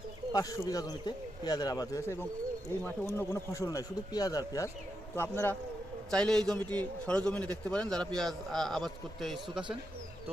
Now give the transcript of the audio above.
500 বিঘা জমিতে পেঁয়াজের আবাদ হয়েছে এবং এই মাঠে অন্য কোনো ফসল নাই, শুধু পেঁয়াজ আর পেঁয়াজ। তো আপনারা চাইলে এই জমিটি সরজমিনে দেখতে পারেন যারা পেঁয়াজ আবাদ করতে ইচ্ছুক আছেন। তো।